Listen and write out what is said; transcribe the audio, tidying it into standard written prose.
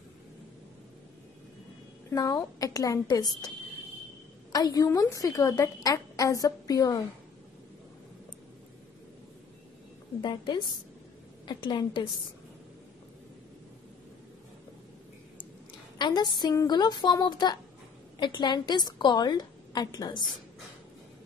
Now Atlantist, a human figure that acts as a peer, that is Atlantis. And the singular form of the Atlantis called Atlas.